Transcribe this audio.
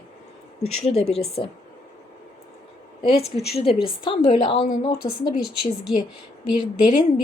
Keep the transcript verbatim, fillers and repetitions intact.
Güçlü de birisi. Evet, güçlü de birisi. Tam böyle alnının ortasında bir çizgi, bir derin bir